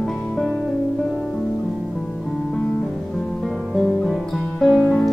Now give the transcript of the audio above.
(no speech)